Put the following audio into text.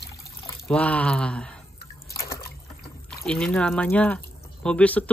Wah, ini namanya mobil.